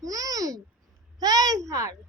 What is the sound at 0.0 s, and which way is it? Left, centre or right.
Babbling, right.